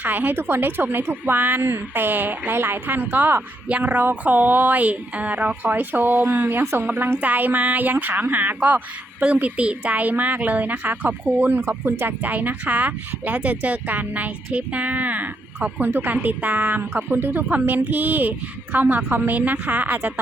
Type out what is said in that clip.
ถ่ายให้ทุกคนได้ชมในทุกวัน แต่หลาย ๆ ท่านก็ยังรอคอยรอคอยชม ยังส่งกำลังใจมายังถามหาก็ปลื้มปิติใจมากเลยนะคะ ขอบคุณขอบคุณจากใจนะคะ แล้วจะเจอกันในคลิปหน้า ขอบคุณทุกการติดตาม ขอบคุณทุกๆคอมเมนต์ที่เข้ามาคอมเมนต์นะคะ อาจจะ